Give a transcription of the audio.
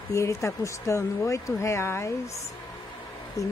E ele tá custando R$ 8.